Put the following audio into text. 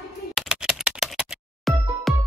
(no speech)